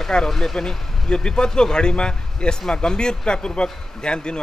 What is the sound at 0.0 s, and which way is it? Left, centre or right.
Speech, centre.